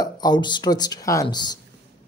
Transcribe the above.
Outstretched hands.